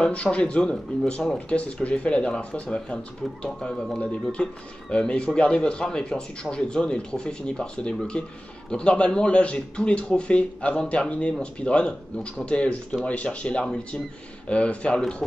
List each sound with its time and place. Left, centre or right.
0.0 s speech: left